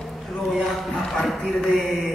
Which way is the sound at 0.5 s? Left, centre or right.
Centre.